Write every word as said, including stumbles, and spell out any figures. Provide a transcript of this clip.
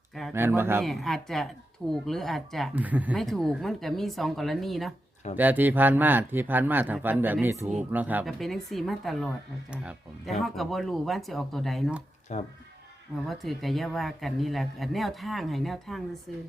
ก็ แม่นบ่ครับ แน่อาจจะถูกหรืออาจจะไม่ถูกมันก็มีสองกรณีเนาะ ครับ แต่ที่ผ่านมาที่ผ่านมาถ้าฝันแบบนี้ถูกเนาะครับ ก็เป็นจังซี่มาตลอดนะจ๊ะ ครับผม แต่เฮาก็บ่รู้ว่าสิออกตัวใดเนาะ ครับ เออว่าถือก็อย่าว่ากันนี่แหละก็แนวทางให้แนวทางซื่อ